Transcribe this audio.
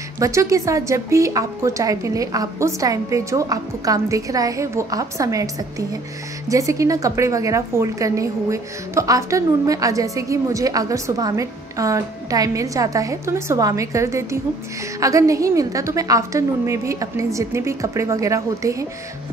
बच्चों के साथ जब भी आपको टाइम मिले आप उस टाइम पे जो आपको काम दिख रहा है वो आप समेट सकती हैं। जैसे कि ना कपड़े वगैरह फोल्ड करने हुए तो आफ्टरनून में जैसे कि मुझे अगर सुबह में टाइम मिल जाता है तो मैं सुबह में कर देती हूँ, अगर नहीं मिलता तो मैं आफ्टरनून में भी अपने जितने भी कपड़े वगैरह होते हैं।